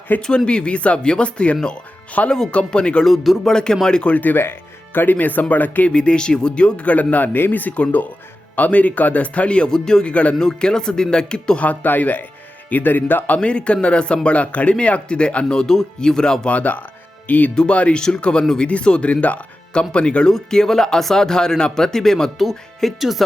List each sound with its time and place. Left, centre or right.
0.2 s speech: centre
3.0 s speech: centre
4.1 s speech: left
5.9 s speech: centre
10.1 s speech: left
10.3 s speech: centre
11.6 s speech: left
13.3 s speech: left
15.5 s speech: centre
16.5 s speech: left
17.5 s speech: centre
20.3 s speech: centre